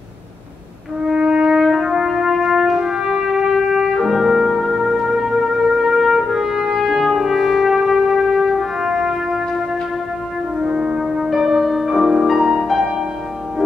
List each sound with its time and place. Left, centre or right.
1.0 s music: centre
1.6 s brass instrument: centre
10.6 s music: centre
11.0 s music: centre